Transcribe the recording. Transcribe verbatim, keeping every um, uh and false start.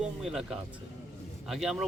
কম এলাকা আছে। আগে আমরা।